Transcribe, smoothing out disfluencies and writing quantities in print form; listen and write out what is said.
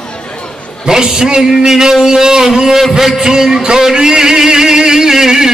Nasrun minallah ve fethun karib.